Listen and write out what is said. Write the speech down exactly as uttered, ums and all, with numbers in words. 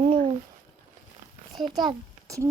세자.